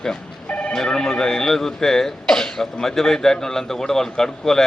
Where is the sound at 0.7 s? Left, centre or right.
Centre.